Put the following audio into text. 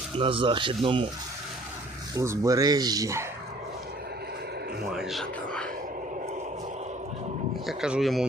На західному узбережжі. Майже там. Я кажу йому.